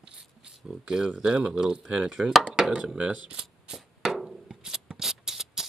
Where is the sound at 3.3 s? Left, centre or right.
Right.